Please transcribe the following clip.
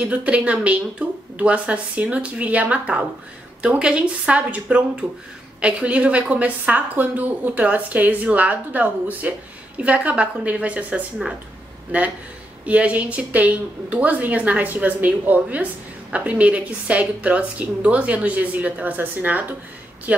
E do treinamento do assassino que viria a matá-lo. Então o que a gente sabe de pronto é que o livro vai começar quando o Trotsky é exilado da Rússia e vai acabar quando ele vai ser assassinado, né? E a gente tem duas linhas narrativas meio óbvias. A primeira é que segue o Trotsky em 12 anos de exílio até o assassinato, que